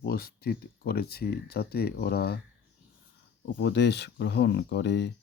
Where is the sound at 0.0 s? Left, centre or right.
Left.